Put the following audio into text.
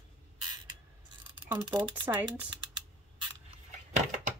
on both sides.